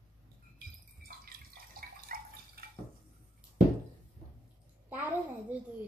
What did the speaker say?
다른 애들도.